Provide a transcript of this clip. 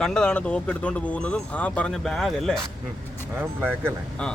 കണ്ടതാണ് തോക്ക് എടുത്തോണ്ട് പോകുന്നതും ആ പറഞ്ഞ ബാഗ് അല്ലേ? ബ്ലാക്ക് അല്ലേ? ആ.